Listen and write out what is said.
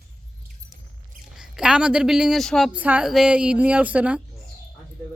আমাদের বিল্ডিং এর সব ছাদে ই নিয়ে উঠছে না।